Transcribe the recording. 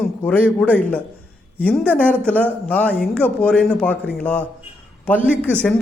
குறைய கூட இல்லை. இந்த நேரத்தில் நான் எங்கே போகிறேன்னு பார்க்குறீங்களா? பள்ளிக்கு சென்று.